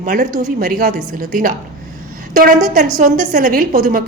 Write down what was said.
மலர் தூவி மரியாதை செலுத்தினார். தொடர்ந்து தன் சொந்த செலவில் பொதுமக்கள்.